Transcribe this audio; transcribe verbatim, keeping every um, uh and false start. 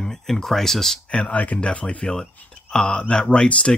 In Crysis, and I can definitely feel it. Uh, that right stick.